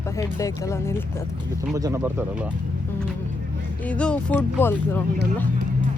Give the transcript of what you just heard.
Headache ಎಲ್ಲ ನಿಲ್ತದೆ. ಇಲ್ಲಿ ತುಂಬ ಜನ ಬರ್ತಾರಲ್ಲ. ಇದು ಫುಟ್ಬಾಲ್ ಗ್ರೌಂಡ್ ಅಲ್ಲ.